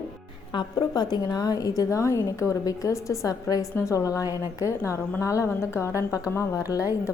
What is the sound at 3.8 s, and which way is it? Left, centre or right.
A woman's voice, left.